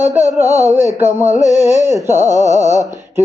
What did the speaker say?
కమలేశ.